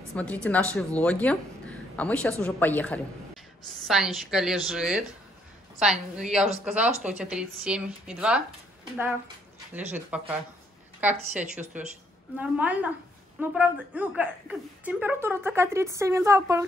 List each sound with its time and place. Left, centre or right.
0.1 s a woman's voice: centre
9.7 s a woman's voice: centre